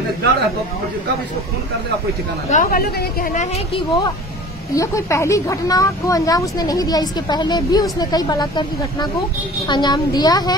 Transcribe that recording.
डर है, कब इसको खून कर देगा कोई ठिकाना नहीं। गाँव वालों का ये कहना है कि वो ये कोई पहली घटना को अंजाम उसने नहीं दिया, इसके पहले भी उसने कई बलात्कार की घटना को अंजाम दिया है।